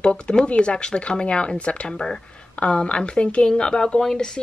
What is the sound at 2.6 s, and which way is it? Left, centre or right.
Speech, left.